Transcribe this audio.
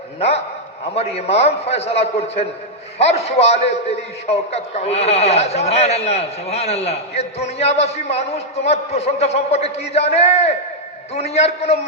না, আমার ইমাম ফয়সালা করছেন, ফর্শ ওয়ালে তেরি শওকত কা উলু ক্যা জানে। সুবহানাল্লাহ, সুবহানাল্লাহ। এ দুনিয়াবাসী মানুষ তোমার প্রশংসা সম্পর্কে কি জানে? দুনিয়ার কোন